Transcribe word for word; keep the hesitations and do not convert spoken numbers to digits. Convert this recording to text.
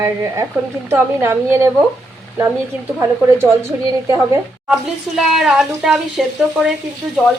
আর এখন কিন্তু আমি নামিয়ে নেব। নামিয়ে কিন্তু ভালো করে জল ঝরিয়ে নিতে হবে। কাবলি ছোলা আর আলুটা আমি সেদ্ধ করে কিন্তু জল।